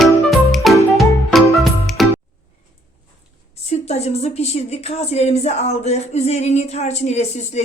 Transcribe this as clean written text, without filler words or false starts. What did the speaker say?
Sütlacımızı pişirdik, kaselerimize aldık. Üzerini tarçın ile süsledik.